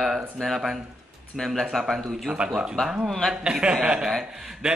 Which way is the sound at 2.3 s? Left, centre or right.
Centre.